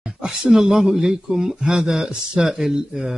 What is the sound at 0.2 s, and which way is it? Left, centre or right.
Speech, centre.